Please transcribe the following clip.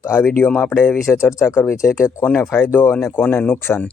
તો આ વિડીયોમાં આપણે એ વિશે ચર્ચા કરવી છે કે કોને ફાયદો અને કોને નુકસાન.